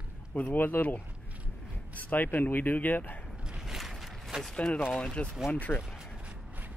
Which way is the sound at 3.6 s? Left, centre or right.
Centre.